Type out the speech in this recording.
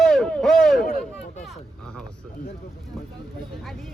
హో.